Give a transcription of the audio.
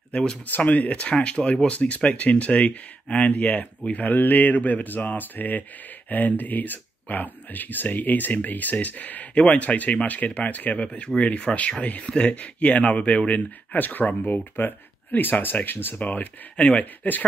There was something attached that I wasn't expecting to, and yeah, we've had a little bit of a disaster here, and it's, well, as you can see, it's in pieces. It won't take too much to get it back together, but it's really frustrating that yet another building has crumbled, but at least that section survived. Anyway, let's carry